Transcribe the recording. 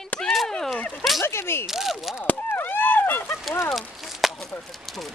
Too. Look at me. Wow. Wow.